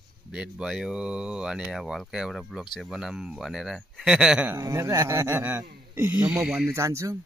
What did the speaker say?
भेट भयो। अनि अब हल्का एउटा ब्लग चाहिँ बनाऊँ भनेर, होइन र? म भन्न चाहन्छु।